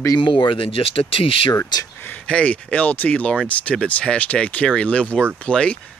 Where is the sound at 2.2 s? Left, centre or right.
Left.